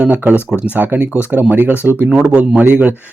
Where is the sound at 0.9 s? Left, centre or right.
Right.